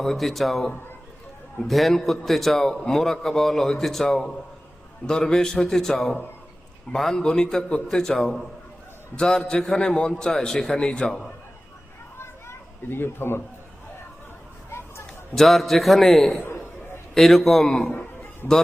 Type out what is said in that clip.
হইতে চাও, ধ্যান করতে চাও, মোরাকাবাওয়ালা হইতে চাও, দরবেশ হইতে চাও, ভান বনিতা করতে চাও, যার যেখানে মন চায় সেখানেই যাও। এদিকে থামান। যার যেখানে এরকম।